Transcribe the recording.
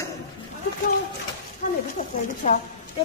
투표 한에 붙었어요, 그쵸?